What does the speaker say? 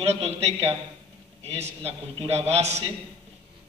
Cultura tolteca es la cultura base.